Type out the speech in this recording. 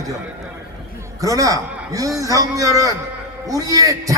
그러나 윤석열은 우리의